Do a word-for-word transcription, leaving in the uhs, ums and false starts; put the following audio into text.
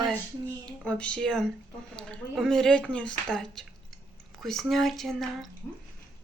Смачні. Вообще Попробуємо. Умереть не встать. Вкуснятина.